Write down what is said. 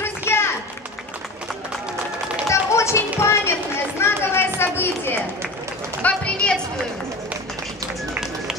Друзья, это очень памятное, знаковое событие. Поприветствуем!